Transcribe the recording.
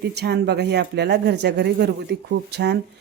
ती छान बघा, ही आपल्याला घरच्या घरी घरगुती खूप छान.